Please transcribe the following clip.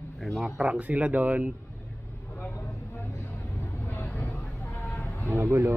May mga crank sila doon. Mga gulong.